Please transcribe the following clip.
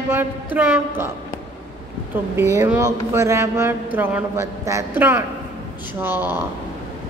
3 cup. તો 2 મગ બરાબર 3 વત્તા 3, 6.